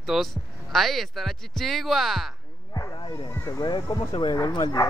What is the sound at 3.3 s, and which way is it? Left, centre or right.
Speech, left.